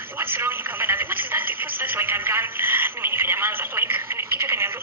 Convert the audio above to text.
"What's wrong?" Nikamwambia nothing. "What's that? What's that, like a gun?" Mimi nikanyamaza, like kitu ikaniambia.